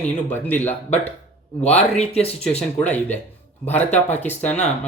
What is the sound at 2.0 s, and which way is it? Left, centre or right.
Speech, left.